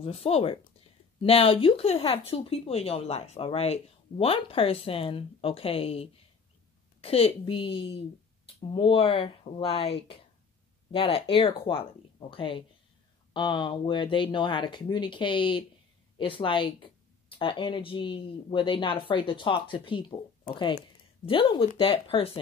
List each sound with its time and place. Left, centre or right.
0.0 s speech: left